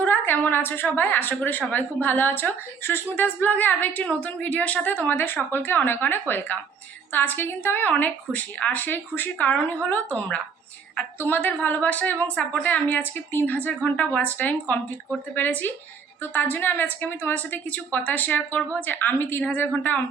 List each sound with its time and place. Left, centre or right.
0.0 s a woman's voice: left
11.2 s a woman's voice: left